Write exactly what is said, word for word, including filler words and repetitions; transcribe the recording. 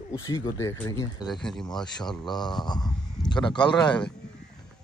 उसी को देख रही हैं। देखें जी, माशाल्लाह, कहना कल रहा है।